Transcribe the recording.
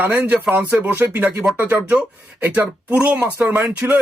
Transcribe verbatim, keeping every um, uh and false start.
জানেন যে ফ্রান্সে বসে পিনাকি ভট্টাচার্য এটার পুরো মাস্টার মাইন্ড ছিল।